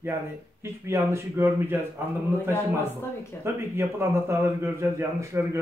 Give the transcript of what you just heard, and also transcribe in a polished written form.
Yani hiçbir yanlışı görmeyeceğiz anlamını taşımaz bu. Tabii ki. Tabii ki yapılan hataları göreceğiz, yanlışları göreceğiz.